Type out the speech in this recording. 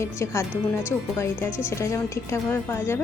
যে খাদ্যগুণ আছে, উপকারিতা আছে, সেটা যেমন ঠিকঠাকভাবে পাওয়া যাবে।